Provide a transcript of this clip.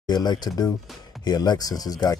Elect to do? He elects, since he's got